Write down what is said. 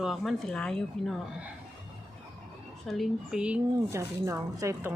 ดอกมันสิหลายอยู่พี่น้อง สลิงปิงจ้ะพี่น้องใส่ตรง